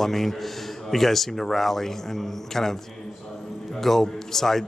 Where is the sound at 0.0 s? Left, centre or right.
Centre.